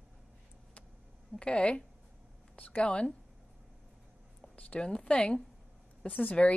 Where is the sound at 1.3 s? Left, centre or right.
Left.